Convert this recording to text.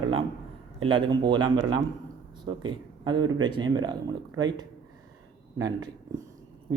வரலாம், எல்லாத்துக்கும் போகலாம் வரலாம். ஸோ ஓகே, அது ஒரு பிரச்சனையும் வராது உங்களுக்கு. ரைட், நன்றி.